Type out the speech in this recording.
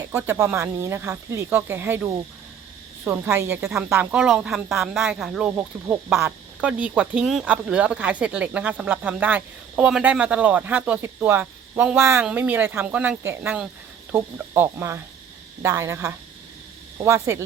ก็จะประมาณนี้นะคะ พี่หลีก็แกะให้ดู ส่วนใครอยากจะทำตามก็ลองทำตามได้ค่ะ โล66 บาท ก็ดีกว่าทิ้งเอาเหลือเอาไปขายเศษเหล็กนะคะสำหรับทำได้ เพราะว่ามันได้มาตลอด 5 ตัว 10 ตัวว่างๆ ไม่มีอะไรทำก็นั่งแกะนั่งทุบออกมา ได้นะคะ เพราะว่าเศษ